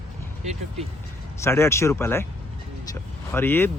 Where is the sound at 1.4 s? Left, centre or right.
Centre.